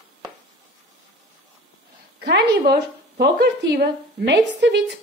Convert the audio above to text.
Քանի որ փոքր թիվը մեծ թվից